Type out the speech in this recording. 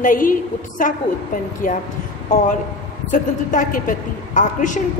नई उत्साह को उत्पन्न किया और स्वतंत्रता के प्रति आकर्षण।